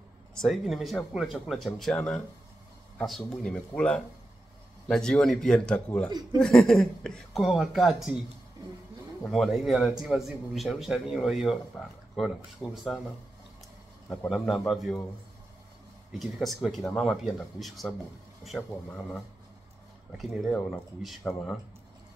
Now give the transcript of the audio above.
Sasa hivi nimeshakula chakula cha mchana, asubuhi nimekula na jioni pia nitakula kwa wakati. Umeona ile ratiba si kurusharusha milo hiyo, hapana. Kwa hiyo nakushukuru sana na kwa namna ambavyo ikifika siku ya kina mama pia nitakuishi kwa sababu ushakuwa mama, lakini leo nakuishi kama.